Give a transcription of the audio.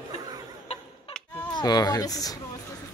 So, jetzt.